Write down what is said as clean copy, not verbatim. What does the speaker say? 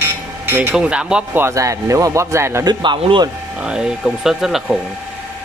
Mình không dám bóp cò rèn, nếu mà bóp rèn là đứt bóng luôn. Đấy, công suất rất là khủng.